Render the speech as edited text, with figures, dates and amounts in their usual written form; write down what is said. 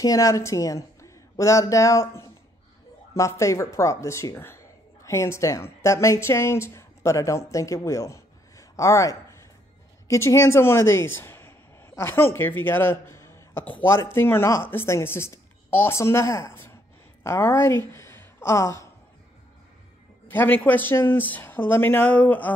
10 out of 10. Without a doubt, my favorite prop this year. Hands down. That may change, but I don't think it will. All right. Get your hands on one of these. I don't care if you got a aquatic theme or not. This thing is just awesome to have. All righty. If you have any questions, let me know.